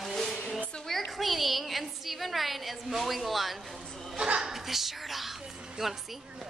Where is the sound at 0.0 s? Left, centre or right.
Centre.